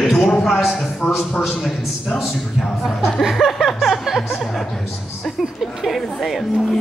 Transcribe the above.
Door prize to the first person that can spell supercalifragilisticexpialidocious. You can't even say it.